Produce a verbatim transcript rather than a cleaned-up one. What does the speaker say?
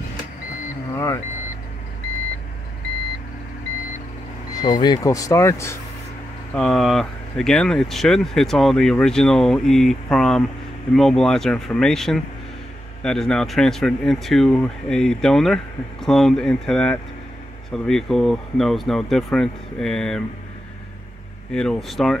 All right. So vehicle starts. Uh, again, it should. It's all the original EEPROM immobilizer information that is now transferred into a donor, cloned into that, so the vehicle knows no different, and it'll start.